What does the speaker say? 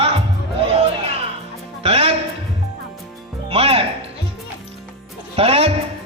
तळ्यात मळ्यात, तळ्यात.